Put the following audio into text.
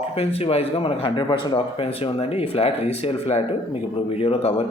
Occupancy వైజ్గా మనకు 100% occupancy ఉందండి. ఈ flat resale flat మీకు ఇప్పుడు వీడియోలో కవర్.